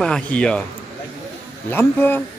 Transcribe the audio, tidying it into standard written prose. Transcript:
Mal hier. Lampe.